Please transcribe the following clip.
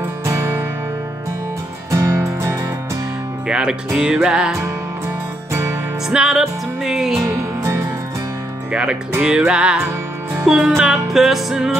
Gotta clear out, it's not up to me. Gotta clear out my personal.